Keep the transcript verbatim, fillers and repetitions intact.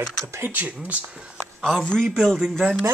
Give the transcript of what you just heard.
The pigeons are rebuilding their nest.